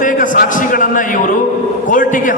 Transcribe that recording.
ಬಹುತೇಕ ಸಾಕ್ಷಿಗಳನ್ನು ಇವರು ಕೋರ್ಟಿಗೆ.